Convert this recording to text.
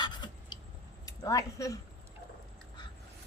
ร้อน